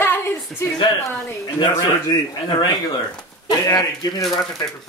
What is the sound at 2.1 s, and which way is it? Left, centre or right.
Speech, left.